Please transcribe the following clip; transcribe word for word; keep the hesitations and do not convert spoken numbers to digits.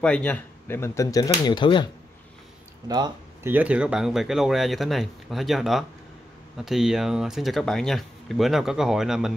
Quay nha, để mình tinh chỉnh rất nhiều thứ nha. Đó, thì giới thiệu các bạn về cái LoRa như thế này, bạn thấy chưa? Đó, thì uh, xin chào các bạn nha. Thì bữa nào có cơ hội là mình.